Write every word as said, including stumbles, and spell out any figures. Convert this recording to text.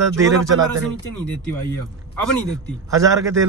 धीरे भी चलाते नहीं। नीचे नहीं देती भाई, अब अब नहीं देती। हजार के तेल।